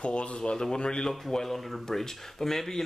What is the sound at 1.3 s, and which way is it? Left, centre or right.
Speech, centre.